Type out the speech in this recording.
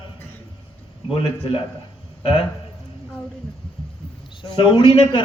बोलत चला आता. सवडीनं.